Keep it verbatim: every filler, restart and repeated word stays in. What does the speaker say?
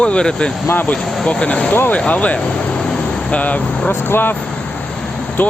Спойлерити, мабуть, поки не готовий, але е, розклав.